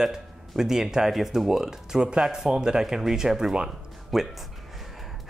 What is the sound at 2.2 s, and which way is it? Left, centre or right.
Speech, centre.